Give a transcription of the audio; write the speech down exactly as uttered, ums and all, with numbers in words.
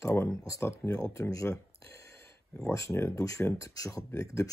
Czytałem ostatnio o tym, że właśnie Duch Święty przychodzi, gdy